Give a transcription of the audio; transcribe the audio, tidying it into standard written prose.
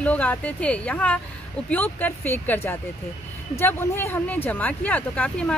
लोग आते थे यहाँ उपयोग कर फेंक कर जाते थे। जब उन्हें हमने जमा किया तो काफ़ी।